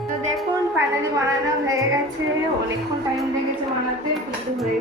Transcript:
তো দেখুন ফাইনালি বানানো হয়ে গেছে। অনেকক্ষণ টাইম লেগেছে বানাতে, কিন্তু হয়ে।